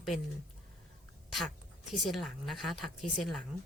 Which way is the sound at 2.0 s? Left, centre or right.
Centre.